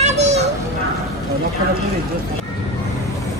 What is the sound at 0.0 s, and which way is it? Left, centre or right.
Children playing, right.